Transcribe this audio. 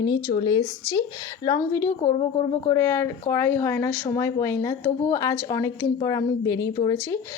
নিয়ে চলে এসেছি। লং ভিডিও করব করব করে আর করাই হয় না, সময় পাই না। তবুও আজ অনেক দিন পর আমি বেরিয়ে পড়েছি।